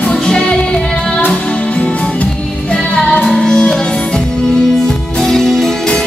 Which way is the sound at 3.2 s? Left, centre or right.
Centre.